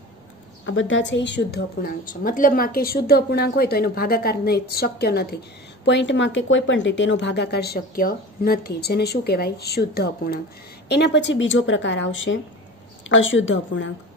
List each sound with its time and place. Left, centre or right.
0.7 s a woman's voice: left